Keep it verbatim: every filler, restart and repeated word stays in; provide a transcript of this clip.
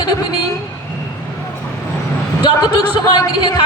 রূপিণী যতটুক সময় গৃহে।